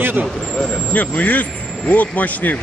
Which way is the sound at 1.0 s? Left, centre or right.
Left.